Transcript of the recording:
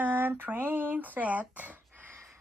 Train set.